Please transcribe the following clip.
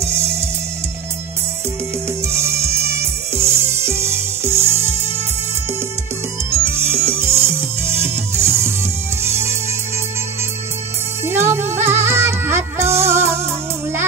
ลมพัดพัดตองล